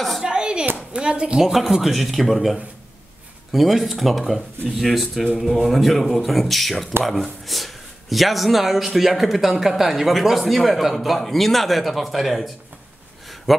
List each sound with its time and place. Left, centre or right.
0.2 s a sound: centre
0.9 s speech: right
1.4 s a man's voice: centre